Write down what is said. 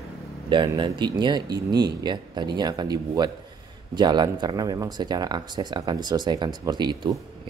Dan nantinya ini ya tadinya akan dibuat jalan karena memang secara akses akan diselesaikan seperti itu.